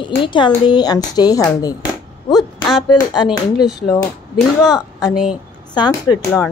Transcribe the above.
Eat healthy and stay healthy. Wood apple అని ఇంగ్లీష్లో, బిల్వా అని సాంస్క్రిట్లో.